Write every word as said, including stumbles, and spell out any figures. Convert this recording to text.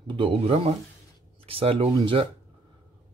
Bu da olur ama ikişerli olunca.